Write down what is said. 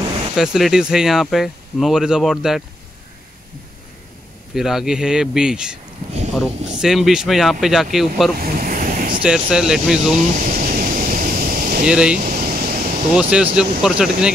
Facilities है यहाँ पे, no worries about that. फिर आगे है बीच, और सेम बीच में यहाँ पे जाके ऊपर स्टेयर्स है। Let me zoom, ये रही। तो वो स्टेयर्स जब ऊपर चढ़ने।